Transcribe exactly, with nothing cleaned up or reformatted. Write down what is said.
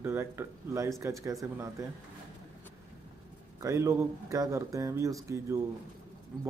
Direct live sketch कैसे बनाते हैं। कई लोग क्या करते हैं भी उसकी जो।